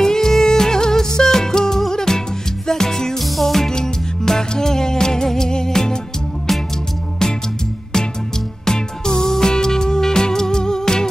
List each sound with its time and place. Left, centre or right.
0.0 s music: centre
3.2 s music: centre
8.6 s music: left